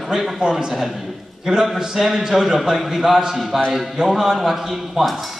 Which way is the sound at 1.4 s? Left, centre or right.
Centre.